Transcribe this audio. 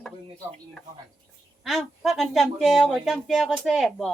เบิ่งในช่องอื่นเขาหัน เอ้าพากันจำแจวบ่จำแจวก็แซ่บบ่